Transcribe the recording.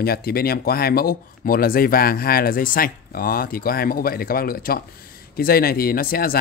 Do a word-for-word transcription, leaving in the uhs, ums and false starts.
Nhật thì bên em có hai mẫu, một là dây vàng, hai là dây xanh. Đó thì có hai mẫu vậy để các bác lựa chọn. Cái dây này thì nó sẽ dài.